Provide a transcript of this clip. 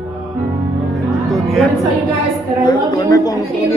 I want to tell you guys that I love you. I can't.